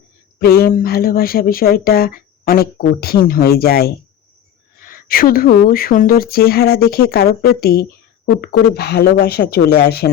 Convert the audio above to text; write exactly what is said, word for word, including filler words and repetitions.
প্রেম ভালোবাসা বিষয়টা অনেক কঠিন হয়ে যায়। শুধু সুন্দর চেহারা দেখে কারো প্রতি হুট করে ভালোবাসা চলে আসে।